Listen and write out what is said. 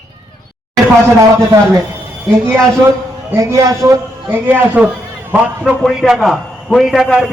পাশে দাঁড়াতে পারবেন। এগিয়ে আসুন, এগিয়ে আসুন, এগিয়ে আসুন। মাত্র 20 টাকা, 20 টাকার।